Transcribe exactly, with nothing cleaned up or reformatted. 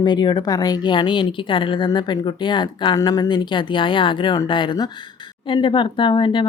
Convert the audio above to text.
മേരിയോട് പറയുകയാണ്, എനിക്ക് കരൾ തന്ന പെൺകുട്ടിയെ കാണണമെന്ന് എനിക്ക് അതിയായ ആഗ്രഹം ഉണ്ടായിരുന്നു. എന്റെ ഭർത്താവും എന്റെ.